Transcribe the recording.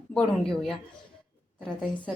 बनवून घेऊया. तर आता हे सर्व.